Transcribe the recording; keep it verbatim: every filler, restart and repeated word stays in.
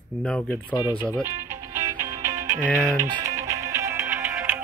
No good photos of it. And